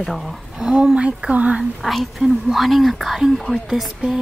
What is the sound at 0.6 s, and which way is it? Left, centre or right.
Speech, centre.